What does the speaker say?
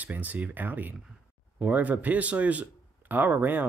Expensive outing. Moreover, PSOs are around.